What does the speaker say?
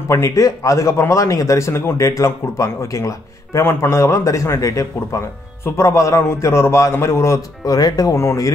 பண்ணிவிட்டு அதுக்கப்புறமா தான் நீங்கள் தரிசனத்துக்கும் டேட்லாம் கொடுப்பாங்க. ஓகேங்களா? பேமெண்ட் பண்ணதுக்கப்புறம் தான் தரிசன டேட்டே கொடுப்பாங்க. சுப்ரபாதம்லாம் 160 ரூபா, அந்த மாதிரி ஒரு ரேட்டுக்கு ஒன்று ஒன்று.